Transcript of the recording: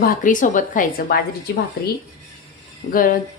भाकरीसोबत खायचं, बाजरीची भाकरी.